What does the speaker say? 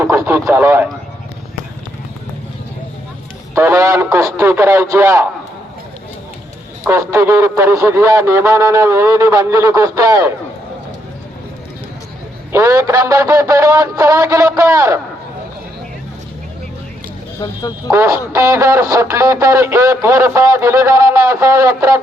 कुस्ती चालू आहे. पैलवान कुस्ती करायची आहे. कुस्तीगीर परिषदेच्या नियमानं वेळेने बांधलेली कुस्ती आहे. एक नंबरचे पैलवान, चला की लवकर. कुस्ती जर सुटली तर एकही रुपया दिले जाणार नाही असं यात्रा.